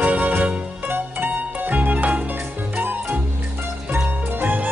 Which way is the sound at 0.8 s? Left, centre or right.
Right.